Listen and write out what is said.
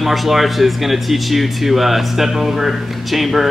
Martial arts is going to teach you to step over, chamber.